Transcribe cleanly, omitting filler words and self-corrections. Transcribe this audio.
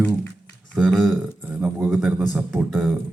Sir നമുക്കൊക്കെ തരുന്ന support.